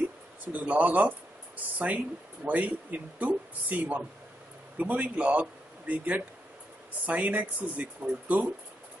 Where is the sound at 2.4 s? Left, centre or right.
Right.